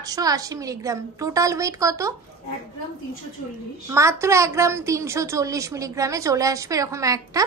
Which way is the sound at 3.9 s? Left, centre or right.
Centre.